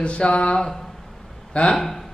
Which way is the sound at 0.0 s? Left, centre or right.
Left.